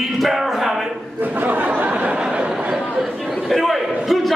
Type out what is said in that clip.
You better have it. Anyway, who